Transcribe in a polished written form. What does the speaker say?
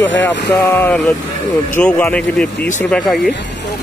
जो है आपका जो उगाने के लिए 20 रुपए का ये।